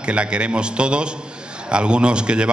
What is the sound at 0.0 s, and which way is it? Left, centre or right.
A man's voice, right.